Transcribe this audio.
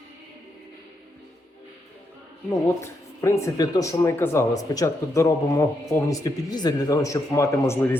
Ну от, в принципі, то, що ми і казали, спочатку доробимо повністю під'їзди для того, щоб мати можливість.